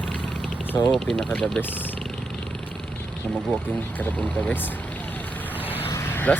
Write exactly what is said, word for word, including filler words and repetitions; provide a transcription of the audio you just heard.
So pinaka the best na mag-walking kada punta, guys. Plus.